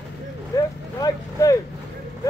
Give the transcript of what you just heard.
Left, right, left.